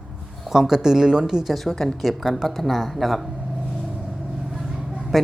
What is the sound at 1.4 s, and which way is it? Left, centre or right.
Speech, centre.